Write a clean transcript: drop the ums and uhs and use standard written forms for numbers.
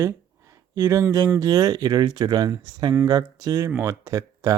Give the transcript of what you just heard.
이런 경지에 이를 줄은 생각지 못했다.